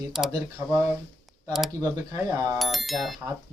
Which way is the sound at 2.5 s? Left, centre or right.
Centre.